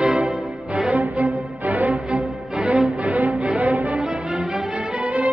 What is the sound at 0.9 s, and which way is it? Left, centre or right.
Music, right.